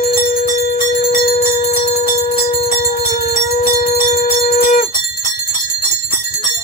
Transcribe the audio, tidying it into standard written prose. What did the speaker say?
(no speech)